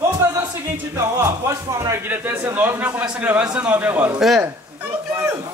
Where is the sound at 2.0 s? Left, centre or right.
Right.